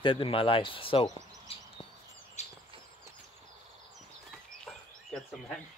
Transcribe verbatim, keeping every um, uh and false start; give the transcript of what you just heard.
That in my life. So get some hand.